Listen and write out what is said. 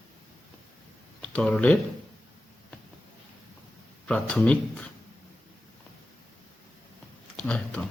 তরলের প্রাথমিক আয়তন।